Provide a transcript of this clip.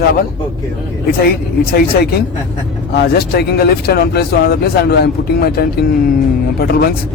Travel. Okay. It's hitchhiking. Just taking a lift and one place to another place, and I'm putting my tent in petrol bunks.